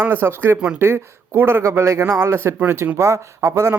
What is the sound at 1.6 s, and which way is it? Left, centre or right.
Speech, right.